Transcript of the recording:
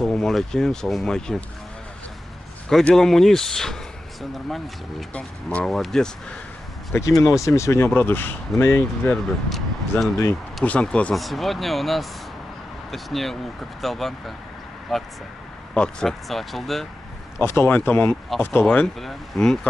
Assalomu alaykum, assalomu alaykum. Как дела, Мунис? Все нормально, все пучком. Молодец. Какими новостями сегодня обрадуешь? Nima yangiliklar bilan bizani bugun xursand qilasan? Сегодня у нас, точнее, у Капитал банка акция. Aksiya. Акция ochildi. Avtoline tomon, Avtoline. Bilan.